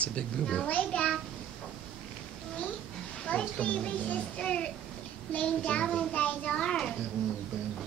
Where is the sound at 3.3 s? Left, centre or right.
Left.